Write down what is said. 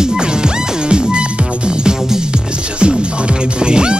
It's just a funky beat.